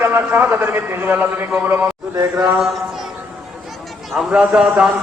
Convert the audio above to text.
আল্লাহ শাহাদাতের মৃত্যু হিসেবে আল্লাহ তুমি কবুল। আমরা যা দান।